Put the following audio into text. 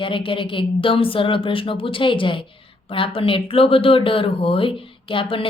ક્યારેક ક્યારેક એકદમ સરળ પ્રશ્નો પૂછાઈ જાય, પણ આપણને એટલો બધો ડર હોય કે આપણને.